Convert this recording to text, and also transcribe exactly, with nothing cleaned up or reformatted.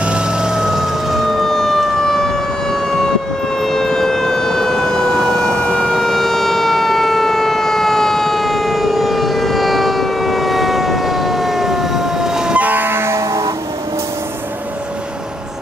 (no speech)